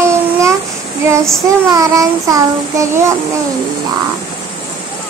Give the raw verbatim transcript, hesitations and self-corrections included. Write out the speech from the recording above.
കഴിഞ്ഞ ഡ്രസ്സ് മാറാൻ സൗകര്യമൊന്നുമില്ല.